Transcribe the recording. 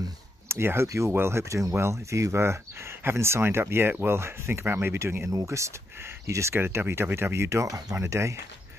Yeah, hope you're well. Hope you're doing well. If you haven't signed up yet, well, think about maybe doing it in August. You just go to www.runaday.